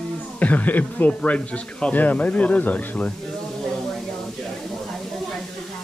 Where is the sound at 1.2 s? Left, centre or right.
Left.